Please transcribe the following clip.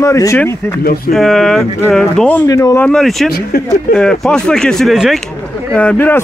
Için doğum günü olanlar için pasta kesilecek. Biraz.